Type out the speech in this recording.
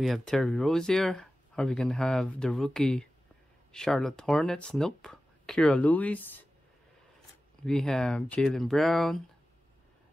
We have Terry Rozier. Are we going to have the rookie Charlotte Hornets? Nope. Kira Lewis. We have Jaylen Brown.